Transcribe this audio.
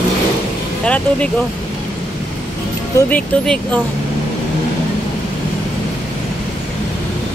Tara, tubig, oh. Tubig, tubig, oh.